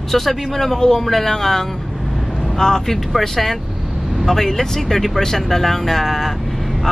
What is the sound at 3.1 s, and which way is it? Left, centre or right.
Speech, centre.